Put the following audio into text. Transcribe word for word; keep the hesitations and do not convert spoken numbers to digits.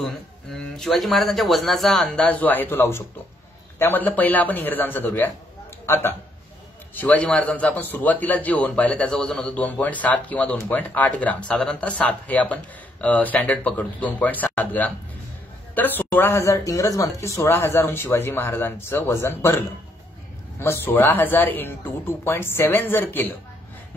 शिवाजी महाराजांच्या वजनाचा अंदाज जो आहे तो लावू शकतो. त्यामधलं पहिला आपण इंग्रजांचा धरूया. आता शिवाजी महाराजांचा आपण सुरुवातीला जे होऊन पाहिलं त्याचं वजन होतं दोन पॉईंट सात किंवा दोन पॉईंट आठ ग्राम, साधारणतः सात हे आपण स्टँडर्ड पकडतो, दोन पॉईंट सात ग्राम. तर सोळा हजार इंग्रज म्हणतात की सोळा हजार शिवाजी महाराजांचं वजन भरलं. मग सोळा हजार into two point seven जर केलं.